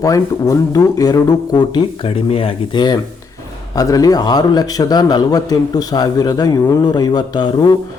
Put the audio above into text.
.12 ಕೋಟಿ ಕಡಿಮೆಯಾಗಿದೆ. ಅದರಲ್ಲಿ 6,48,756.